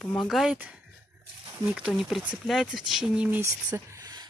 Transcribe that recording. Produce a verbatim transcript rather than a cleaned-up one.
Помогает. Никто не прицепляется в течение месяца.